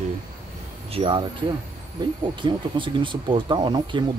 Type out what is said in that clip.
De ar aqui, ó. Bem pouquinho, eu tô conseguindo suportar, ó. Não queimo.